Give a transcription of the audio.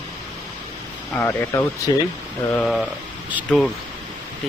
আর এটা হচ্ছে স্টোর।